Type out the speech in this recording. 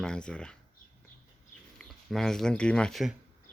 Mənzərə. Mənzilin qiyməti.